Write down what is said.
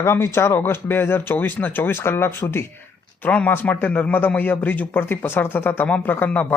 આગામી 4 ઓગસ્ટ 2024ના 24 કલાક સુધી 3 માસ માટે નર્મદા મૈયા બ્રિજ ઉપરથી પસાર થતા તમામ પ્રકારના.